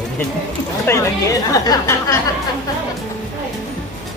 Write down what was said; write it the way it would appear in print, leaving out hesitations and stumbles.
Try again.